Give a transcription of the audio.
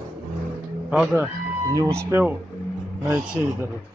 Правда, не успел найти этот.